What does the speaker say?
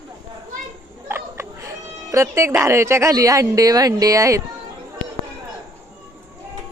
प्रत्येक धाराच्या खाली हंडे भांडे आहेत.